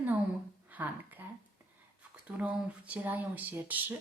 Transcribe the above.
Hankę, w którą wcielają się trzy